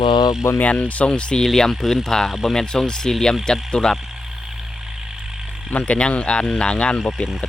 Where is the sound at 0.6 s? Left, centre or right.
Left.